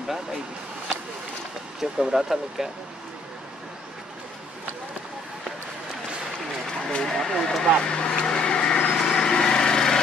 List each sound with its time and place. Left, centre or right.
1.8 s speech: centre
7.1 s vehicle: centre
9.0 s lawn mower: centre